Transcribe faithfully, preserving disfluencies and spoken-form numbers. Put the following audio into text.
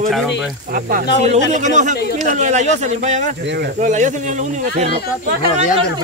No, lo único que no se han comido es lo de la Jocelyn, vaya a ver. Lo de la Jocelyn es lo único que está en los platos.